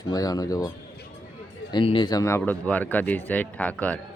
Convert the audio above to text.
મજાનો જુઓ. એની સામે આપણો દ્વારકાધીશ જય ઠાકર.